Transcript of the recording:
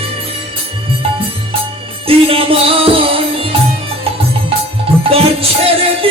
দিন আমার পার ছেড়ে।